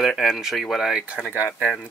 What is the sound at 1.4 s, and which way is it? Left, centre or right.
Speech, right.